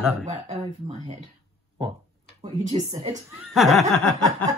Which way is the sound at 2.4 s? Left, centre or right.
Right.